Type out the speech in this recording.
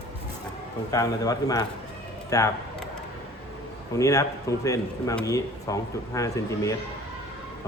ตรงกลางเราจะวัดขึ้นมา จาก ตรงนี้นะครับ ตรงเส้นขึ้นมาตรงนี้ 2.5 เซนติเมตร